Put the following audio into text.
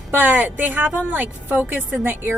But they have them like focused in the